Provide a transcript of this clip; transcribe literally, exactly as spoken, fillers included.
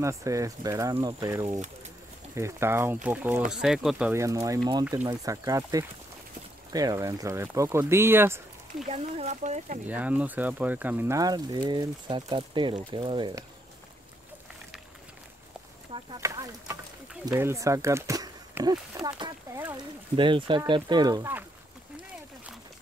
Es verano, pero está un poco seco, todavía no hay monte, no hay zacate, pero dentro de pocos días ya no se va a poder caminar. Ya no se va a poder caminar del zacatero que va a haber. Zacatal. Del zacatero. Zacatero, dijo. Del zacatero.